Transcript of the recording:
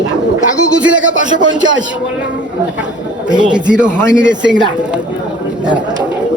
কাকু গুছি লেখা 550। এই জিরো হয়নি রে সিংড়া। হ্যাঁ।